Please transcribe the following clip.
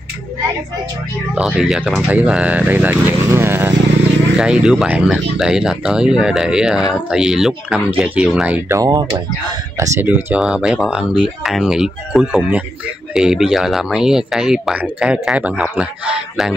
Đó thì giờ các bạn thấy là đây là những cái đứa bạn nè, để là tới để tại vì lúc 5 giờ chiều này đó là sẽ đưa cho bé Bảo Ân đi an nghỉ cuối cùng nha. Thì bây giờ là mấy cái bạn học nè đang.